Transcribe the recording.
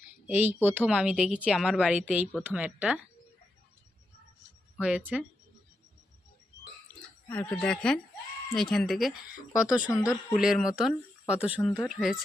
এই প্রথম আমি দেখেছি আমার বাড়িতে এই প্রথম একটা হয়েছে। আর দেখেন এইখান থেকে কত সুন্দর ফুলের মতন কত সুন্দর হয়েছে।